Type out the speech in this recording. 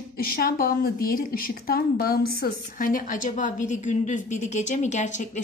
Işığa bağımlı, diğeri ışıktan bağımsız. Hani acaba biri gündüz biri gece mi gerçekleşiyor?